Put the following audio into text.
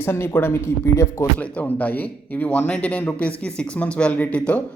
అన్నీ కూడా మీకు ఈ పీడిఎఫ్ కోర్సులు అయితే ఉంటాయి. ఇవి 199 రూపీస్కి 6 మంత్స్ వ్యాలిడిటీతో.